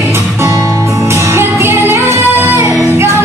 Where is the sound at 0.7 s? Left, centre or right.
Right.